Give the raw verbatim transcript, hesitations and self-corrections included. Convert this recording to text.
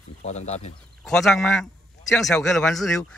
夸张大片。夸张吗？这样小颗的番石榴。